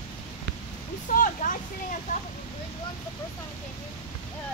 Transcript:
We saw a guy sitting on top of a bridge once the first time we came here.